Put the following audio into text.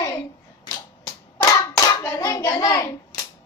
Pak, pak, ganun, ganun.